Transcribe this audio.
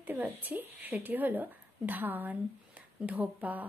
দেখতে পাচ্ছি সেটি হলো ধান, ধোপা।